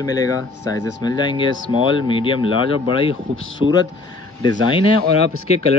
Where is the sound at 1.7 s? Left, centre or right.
Centre.